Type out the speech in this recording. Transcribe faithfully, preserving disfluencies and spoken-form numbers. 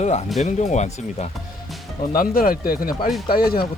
안 되는 경우가 많습니다. 어, 남들 할 때 그냥 빨리 따야지 하고.